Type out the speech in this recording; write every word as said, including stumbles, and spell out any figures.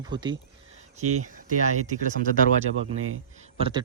होती की ते आहे तिकडे समजा दरवाजा बघणे, परत ते.